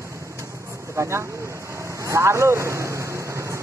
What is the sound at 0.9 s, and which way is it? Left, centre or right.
Speech, right.